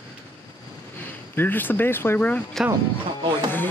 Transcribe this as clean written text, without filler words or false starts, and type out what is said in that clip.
You're just the bass player, bro. Tell him.